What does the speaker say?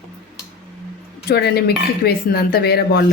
చూడండి, మిక్సీకి వేసిందంతా వేరే బౌల్లో.